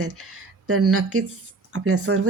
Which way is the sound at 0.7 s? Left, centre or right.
Right.